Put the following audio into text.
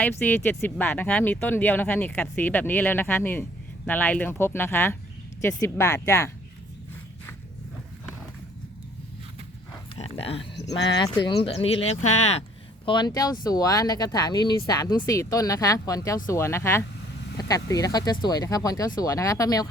FC 70 บาทนะคะ มีต้นเดียวนะคะ นี่กัดสีแบบนี้แล้วนะคะ นี่นารายณ์เรืองภพนะคะ70 บาทจ้ะ ค่ะมาถึงอันนี้แล้วค่ะ พรเจ้าสัวในกระถางนี้มี3 ถึง 4ต้นนะคะ พรเจ้าสัวนะคะ ถ้ากัดสีแล้วเขาจะสวยนะคะ พรเจ้าสัวนะคะพระแมว